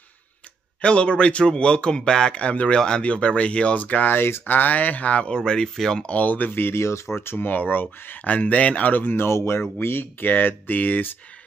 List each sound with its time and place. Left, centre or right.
0.7 s a man's voice: left
3.8 s speech: left
4.2 s speech: left
4.6 s a man's voice: left; by 6.0 s centre
6.0 s speech: left
6.5 s speech: left
7.2 s speech: left
9.0 s speech: left